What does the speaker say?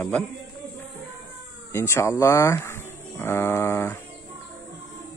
Sahabat. Insya Allah.